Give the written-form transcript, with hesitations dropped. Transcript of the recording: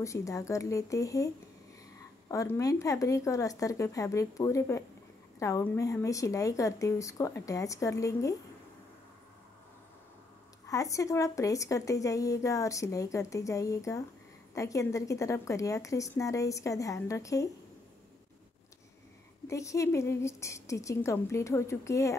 सीधा कर लेते हैं और मेन फैब्रिक और अस्तर के फैब्रिक पूरे राउंड में हमें सिलाई करते हुए इसको अटैच कर लेंगे। हाथ से थोड़ा प्रेस करते जाइएगा और सिलाई करते जाइएगा ताकि अंदर की तरफ करिया खरीस ना रहे, इसका ध्यान रखें। देखिए मेरी स्टिचिंग कंप्लीट हो चुकी है।